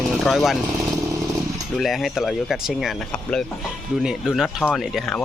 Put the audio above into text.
100 วัน ดูแลให้ตลอดอายุการใช้งานนะครับเลิกดูเนี่ยดูน็อตท่อเนี่ยเดี๋ยวหาว่า